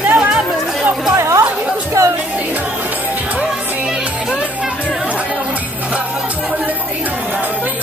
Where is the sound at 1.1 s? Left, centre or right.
Right.